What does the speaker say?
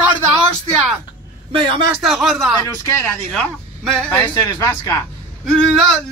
Gorda, hostia. Me llamaste gorda. En euskera, dilo. Para eso eres vasca.